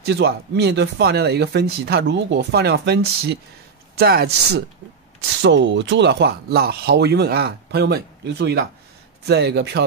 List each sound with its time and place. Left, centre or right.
0.0 s speech: right